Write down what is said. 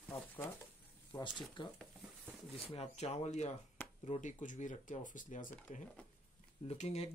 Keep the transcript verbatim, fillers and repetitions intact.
आपका प्लास्टिक का, जिसमें आप चावल या रोटी कुछ भी रख के ऑफिस ले आ सकते हैं। लुकिंग एक।